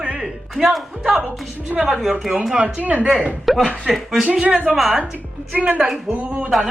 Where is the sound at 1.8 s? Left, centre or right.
Centre.